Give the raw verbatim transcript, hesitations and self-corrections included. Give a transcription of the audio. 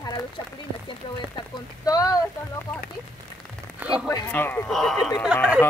A los chapulines, siempre voy a estar con todos estos locos aquí. Y pues...